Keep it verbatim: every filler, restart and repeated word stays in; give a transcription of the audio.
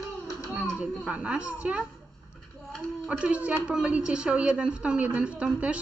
Będzie dwanaście. Oczywiście jak pomylicie się o jeden w tą, jeden w tą też.